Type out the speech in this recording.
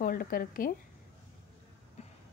Fold करके।